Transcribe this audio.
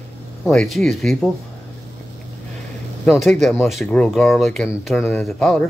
I'm like, geez, people. It don't take that much to grill garlic and turn it into powder.